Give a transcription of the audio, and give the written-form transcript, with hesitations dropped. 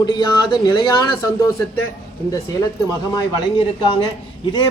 முடியாத நிலையான சந்தோஷத்தை இந்த சேலத்து மகமாய் வழங்கியிருக்காங்க. இதே.